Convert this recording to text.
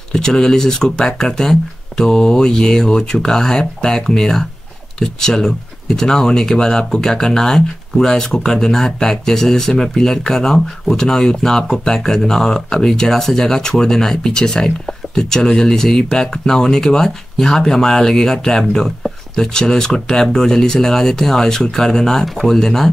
तो चलो जल्दी से इसको पैक करते हैं। तो ये हो चुका है पैक मेरा। तो चलो इतना होने के बाद आपको क्या करना है, पूरा इसको कर देना है पैक। जैसे जैसे मैं पिलर कर रहा हूँ उतना ही उतना आपको पैक कर देना, और अभी जरा सा जगह छोड़ देना है पीछे साइड। तो चलो जल्दी से ये पैक इतना होने के बाद यहाँ पे हमारा लगेगा ट्रैप डोर। तो चलो इसको ट्रैप डोर जल्दी से लगा देते हैं और इसको कर देना है, खोल देना है।